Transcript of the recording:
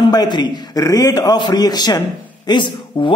By 3. Rate of reaction is